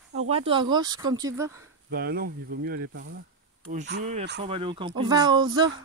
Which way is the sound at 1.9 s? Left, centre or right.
Right.